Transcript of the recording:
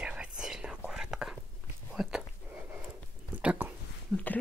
Делать сильно коротко. Вот. Вот так. Внутри.